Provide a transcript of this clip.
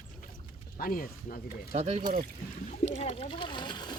পানি আছে না দিলে। তাড়াতাড়ি করো।